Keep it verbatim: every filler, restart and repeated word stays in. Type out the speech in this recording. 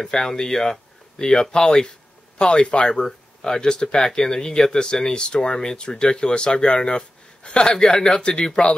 And found the uh, the uh, poly polyfiber uh, just to pack in there. You can get this in any store. I mean, it's ridiculous. I've got enough. I've got enough to do probably.